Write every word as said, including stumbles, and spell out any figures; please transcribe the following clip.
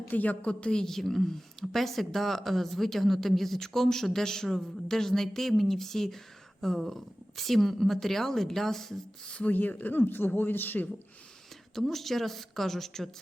Як отий песик, да, з витягнутим язичком, що де ж, де ж знайти мені всі, всі матеріали для своє, ну, свого відшиву. Тому ще раз кажу, що це.